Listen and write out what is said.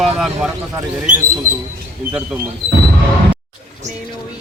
ధన్యవాదాలు మరొకసారి తెలియజేసుకుంటూ ఇంతటితో ముగిస్తాను. నేను.